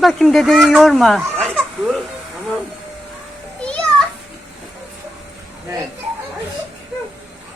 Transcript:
Bakayım dedeyi yorma. Dur, tamam. Ne?